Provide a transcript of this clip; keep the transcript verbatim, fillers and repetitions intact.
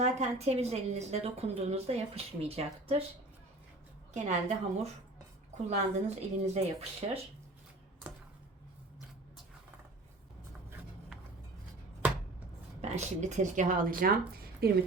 Zaten temiz elinizle dokunduğunuzda yapışmayacaktır. Genelde hamur kullandığınız elinize yapışır. Ben şimdi tezgaha alacağım. Bir müddet.